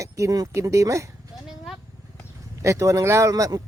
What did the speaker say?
กินดีไหม ตัวหนึ่งครับ ได้ตัวหนึ่งแล้วมัน